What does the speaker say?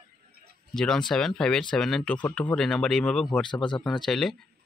01758792424 এই number imo এবং WhatsApp আছে, আপনারা চাইলে।